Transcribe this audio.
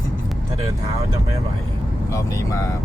ถ้าเดินเท้าจะไม่ไหว รอบนี้มา